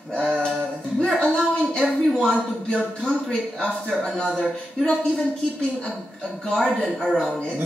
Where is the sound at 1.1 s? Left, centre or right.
Centre.